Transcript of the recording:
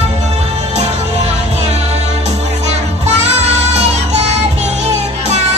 Sampai ke bintang.